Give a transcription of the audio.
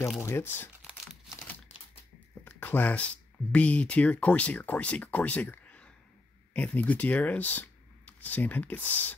Double hits. Class B tier. Corey Seager, Corey Seager, Corey Seager. Anthony Gutierrez. Sam Hentges.